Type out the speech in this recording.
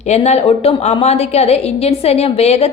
എന്നാൽ ഒട്ടും അമാന്തിക്കാതെ ഇന്ത്യൻ സൈന്യം.